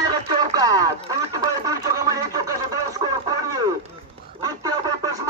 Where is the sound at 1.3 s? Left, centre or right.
Centre.